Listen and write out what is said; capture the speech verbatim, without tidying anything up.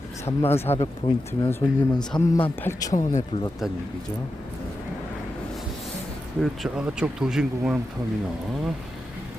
삼만 사백 포인트면 손님은 삼만 팔천 원에 불렀다는 얘기죠. 그리고 저쪽 도심공항 터미널.